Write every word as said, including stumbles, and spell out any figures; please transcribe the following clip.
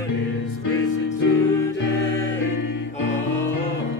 Is risen today.